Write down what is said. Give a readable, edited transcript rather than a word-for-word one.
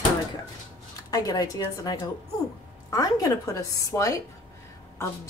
How I cook. I get ideas and I go, ooh, I'm gonna put a swipe of